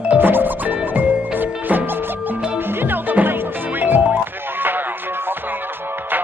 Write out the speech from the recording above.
You know the place.